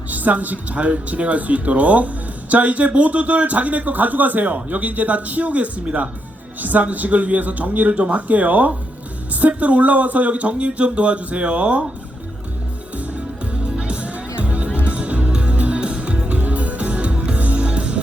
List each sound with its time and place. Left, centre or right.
0.1 s speech: right
13.5 s music: right
14.7 s music: left
14.9 s music: right